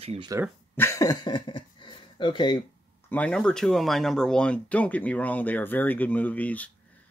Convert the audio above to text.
Confused there. Okay, my number 2 and my number 1, don't get me wrong, they are very good movies.